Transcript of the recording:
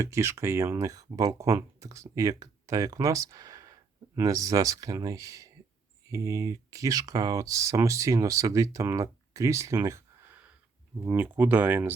Кішка є, в них балкон, так, як в нас, не засклений. І кішка от самостійно сидить там на кріслі в них, нікуди, я не